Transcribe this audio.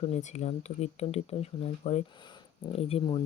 শুনেছিলাম। তো কীর্তন টির্তন শোনার পরে এই যে।